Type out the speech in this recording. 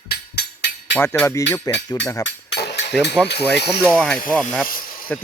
หัวจระบีอยู่8จุดนะครับ เสริมความสวยความรอให้พร้อมนะครับ